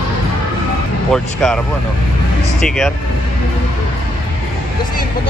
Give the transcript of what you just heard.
Forged carbon, no? Sticker. Kasi.